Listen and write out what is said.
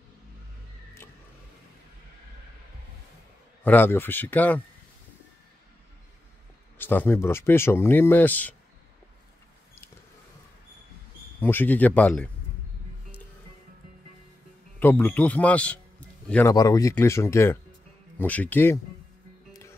Ράδιο φυσικά. Σταθμοί μπρος πίσω, μνήμες. Μουσική και πάλι. Το Bluetooth μας για αναπαραγωγή κλήσεων και μουσική.